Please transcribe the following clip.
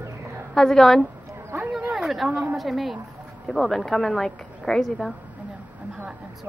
How's it going? I don't know. I don't know how much I made. People have been coming like crazy though. I know. I'm hot. I'm sweating.